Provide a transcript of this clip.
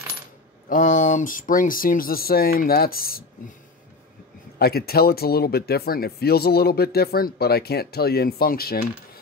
Spring seems the same. I could tell it's a little bit different. It feels a little bit different, but I can't tell you in function.